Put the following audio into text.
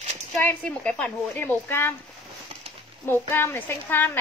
Cho em xin một cái phản hồi. Đây là màu cam. Màu cam này, xanh than này.